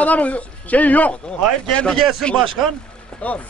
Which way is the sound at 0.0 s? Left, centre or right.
Left.